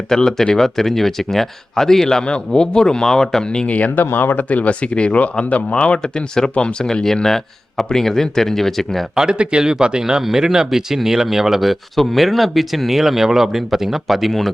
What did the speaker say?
தெள்ள தெளிவாக தெரிஞ்சு வச்சுக்கோங்க. அது இல்லாமல் ஒவ்வொரு மாவட்டம், நீங்கள் எந்த மாவட்டத்தில் வசிக்கிறீர்களோ அந்த மாவட்டத்தின் சிறப்பு அம்சங்கள் என்ன அப்படிங்கிறதையும் தெரிஞ்சு வச்சுக்கோங்க. அடுத்த கேள்வி பார்த்தீங்கன்னா, மெரினா பீச்சின் நீளம் எவ்வளவு? ஸோ மெரினா பீச்சின் நீளம் எவ்வளவு அப்படின்னு பார்த்தீங்கன்னா 13.